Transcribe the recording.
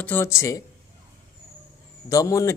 হচ্ছে দমন।